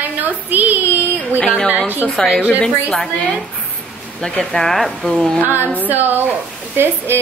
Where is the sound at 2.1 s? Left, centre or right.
Centre.